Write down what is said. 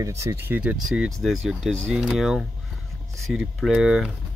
Heated seats, there's your Designo CD player.